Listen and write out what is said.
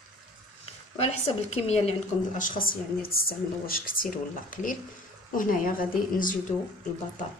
وعلى حسب الكمية اللي عندكم الأشخاص يعني تستعملوا واش كثير ولا قليل. وهنايا غادي نزيدوا البطاطا.